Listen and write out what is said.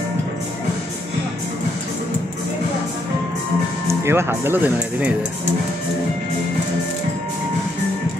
ඒවා හදලා දෙනවා ඇති නේද?